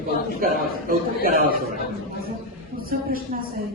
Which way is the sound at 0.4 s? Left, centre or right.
Right.